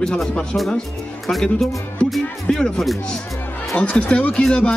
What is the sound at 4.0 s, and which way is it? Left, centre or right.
Speech, left.